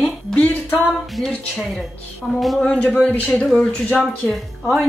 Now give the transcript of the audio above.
Bir tam bir çeyrek. Ama onu önce böyle bir şeyde ölçeceğim ki aynı.